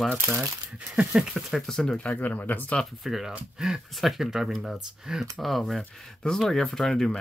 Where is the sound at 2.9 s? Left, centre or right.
Centre.